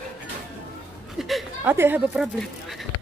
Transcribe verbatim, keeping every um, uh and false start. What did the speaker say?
Ate, I have a problem.